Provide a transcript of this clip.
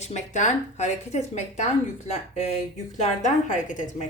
Geçmekten, hareket etmekten, yüklerden hareket etmek.